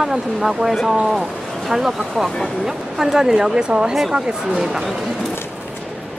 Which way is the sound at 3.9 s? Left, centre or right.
Centre.